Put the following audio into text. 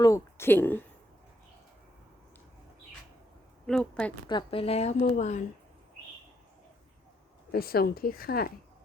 ลูกขิง ลูกไปกลับไปแล้วเมื่อวาน ไปส่งที่ค่าย